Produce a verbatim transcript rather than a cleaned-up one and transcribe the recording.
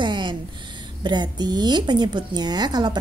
Berarti penyebutnya kalau